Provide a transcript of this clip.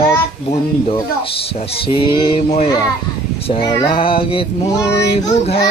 At bundok, sa simoy at sa langit mo'y bugha.